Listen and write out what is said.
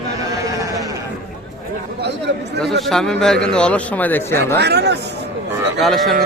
দর্শক, শামীম ভাইয়ের কিন্তু অলস সময় দেখছি আমরা কালেকশন।